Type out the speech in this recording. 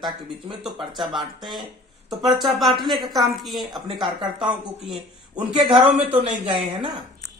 के बीच में तो पर्चा बांटते हैं, तो पर्चा बांटने का काम किए, अपने कार्यकर्ताओं को किए, उनके घरों में तो नहीं गए हैं ना।